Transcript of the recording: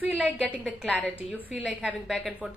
Feel like getting the clarity. You feel like having back and forth.